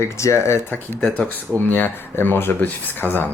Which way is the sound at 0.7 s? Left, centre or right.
Centre.